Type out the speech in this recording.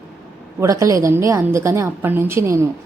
ఉడకలేదండి. అందుకని అప్పటి నుంచి నేను.